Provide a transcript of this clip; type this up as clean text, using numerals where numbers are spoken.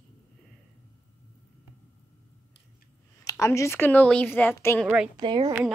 I'm just gonna leave that thing right there and